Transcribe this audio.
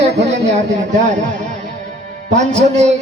ખોડિયારની આરતીની અંદર 500 ને.